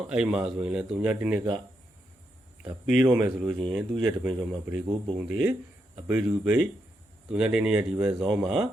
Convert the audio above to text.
အဲ့မှာဆိုရင်လည်း3-1ကဒါပြီးတော့မယ်ဆိုလို့ရှိရင်သူ့ရဲ့တပင်ကျော်မှာဘရိတ်ကိုပုံသေးအပိတ်တူပိတ်3-1ရဲ့ဒီဘက်ဇောင်းမှာ။